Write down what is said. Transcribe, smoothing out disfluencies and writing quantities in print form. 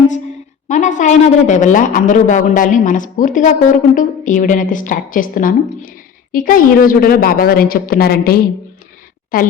మన సాయినాథుని దయవల్ల అందరూ బాగుండాలని మనస్ఫూర్తిగా కోరుకుంటూ ఈ వీడియోనైతే స్టార్ట్ చేస్తున్నాను. ఇక ఈ రోజు వీడియోలో బాబాగారు ఏం చెప్తున్నారంటే, తల్లి.